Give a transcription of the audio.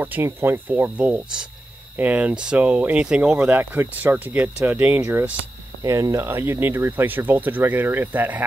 14.4 volts. And so anything over that could start to get dangerous, and you'd need to replace your voltage regulator if that happens.